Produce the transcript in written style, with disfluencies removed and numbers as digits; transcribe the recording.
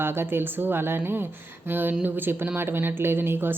బాగా తెలుసు. అలానే నువ్వు చెప్పిన మాట వినట్లేదు, నీకోసం.